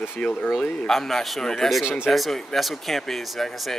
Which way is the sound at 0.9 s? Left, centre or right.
Centre.